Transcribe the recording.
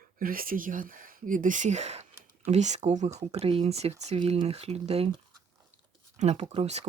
Росіян, від усіх військових українців, цивільних людей на Покровському.